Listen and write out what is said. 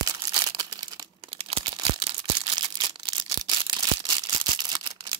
(no speech)